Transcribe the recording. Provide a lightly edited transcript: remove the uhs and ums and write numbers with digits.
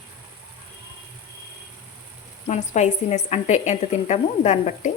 మన స్పైసీనెస్ అంటే ఎంత తింటామో దాన్ని బట్టి.